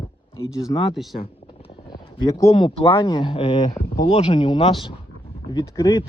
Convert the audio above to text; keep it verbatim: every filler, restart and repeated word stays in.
І дізнатися, в якому плані е, положенні у нас відкритий.